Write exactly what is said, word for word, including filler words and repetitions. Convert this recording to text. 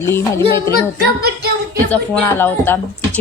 माझी मैत्रीण होती, तिचा फोन आला होता. तिची.